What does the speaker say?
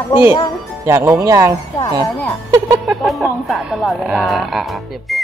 นี่อยากลงยัง อยากแล้วเนี่ย ก็มองสระตลอดเวลา เตรียมตัว